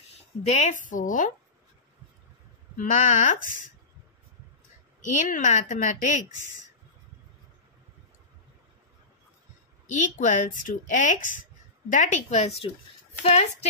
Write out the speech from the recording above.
Therefore, marks in mathematics equals to x, that equals to first.